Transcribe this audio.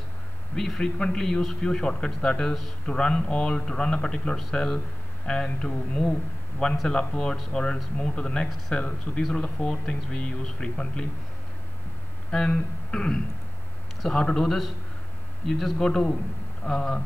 We frequently use few shortcuts, that is to run all, to run a particular cell, and to move one cell upwards or else move to the next cell. So these are the four things we use frequently. And so how to do this? You just go to